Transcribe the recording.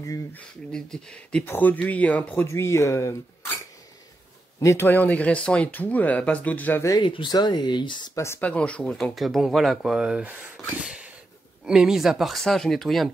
Des produits, un produit nettoyant, dégraissant et tout, à base d'eau de javel et tout ça, et il se passe pas grand chose. Donc bon voilà quoi. Mais mis à part ça, j'ai nettoyé un